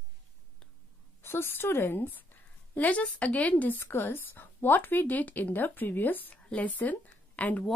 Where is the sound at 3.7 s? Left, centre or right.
Left.